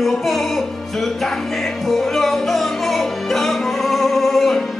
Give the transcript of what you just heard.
Beau se damner pour l'or d'un mot d'amour.